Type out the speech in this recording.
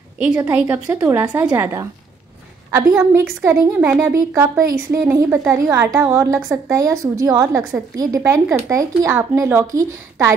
1/4 cup से थोड़ा सा ज़्यादा। अभी हम मिक्स करेंगे। मैंने अभी कप इसलिए नहीं बता रही हूँ, आटा और लग सकता है या सूजी और लग सकती है, डिपेंड करता है कि आपने लौकी ताज़ी।